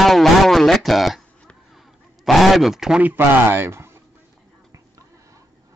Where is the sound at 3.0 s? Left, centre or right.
Right.